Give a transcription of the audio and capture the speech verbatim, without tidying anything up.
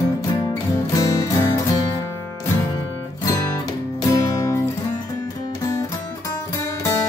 (no speech)